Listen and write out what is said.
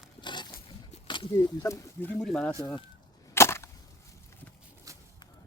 이게 유기물이 많아서.